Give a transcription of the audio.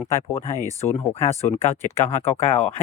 ใต้โพสต์ให้ 0650979599 ให้